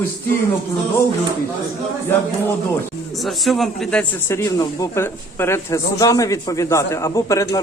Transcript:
Постійно продовжуватись, як було досі. За все вам прийдеться все рівно, бо перед судами відповідати або перед